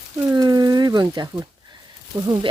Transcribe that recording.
เอ้ยเบิ่งจ้ะพุ่น พุ่นพุ่นไป